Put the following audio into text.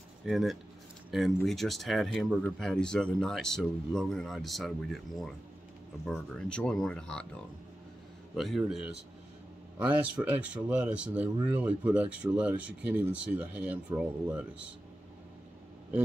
in it. And we just had hamburger patties the other night, so Logan and I decided we didn't want a burger. And Joy wanted a hot dog. But here it is. I asked for extra lettuce, and they really put extra lettuce. You can't even see the ham for all the lettuce.